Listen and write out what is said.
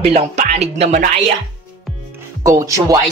Bilang panig naman ay Coach Y.